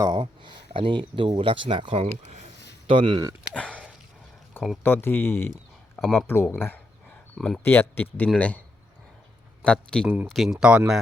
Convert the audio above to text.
อันนี้ดูลักษณะของ ต้นที่เอามาปลูกนะ มันเตี้ยติดดินเลย ตัดกิ่งตอนมา